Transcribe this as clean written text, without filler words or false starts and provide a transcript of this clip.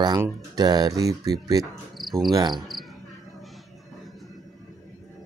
Dari bibit bunga.